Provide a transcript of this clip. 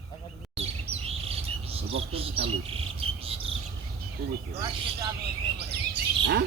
বক্তব্য চালু হয়েছে। খুব হয়েছে। হ্যাঁ।